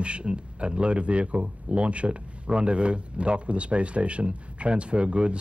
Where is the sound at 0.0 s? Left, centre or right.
Right.